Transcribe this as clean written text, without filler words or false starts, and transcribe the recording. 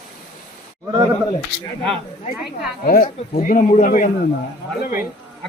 పొద్దున 3 గంటలకు.